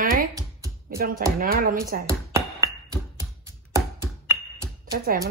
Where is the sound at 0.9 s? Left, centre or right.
Right.